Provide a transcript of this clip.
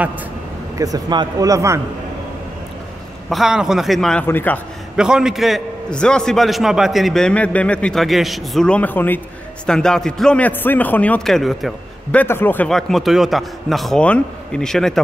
מט, כסף מט או לבן. מחר אנחנו נחליט מה אנחנו ניקח. בכל מקרה, זו הסיבה לשמה באתי, אני באמת באמת מתרגש, זו לא מכונית סטנדרטית, לא מייצרים מכוניות כאלו יותר. בטח לא חברה כמו טויוטה. נכון, היא נשענת.